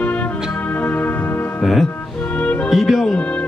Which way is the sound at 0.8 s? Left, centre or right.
Left.